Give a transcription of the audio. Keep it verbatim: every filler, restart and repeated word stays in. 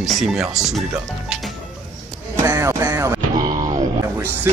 You see me all suited up. Bam, bam. And we're suited.